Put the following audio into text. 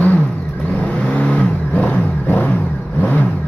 (no speech)